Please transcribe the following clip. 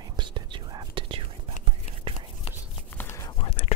Dreams did you have? Did you remember your dreams? Were the